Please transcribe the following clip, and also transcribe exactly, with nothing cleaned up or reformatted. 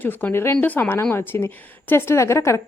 చూసుకోండి. రెండు సమానంగా వచ్చింది. చెస్ట్ దగ్గర కరెక్ట్.